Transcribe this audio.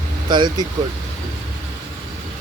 Paruthikode.